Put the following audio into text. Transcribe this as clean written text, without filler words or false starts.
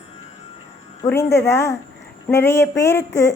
புரிந்ததா? நிறைய பேருக்கு.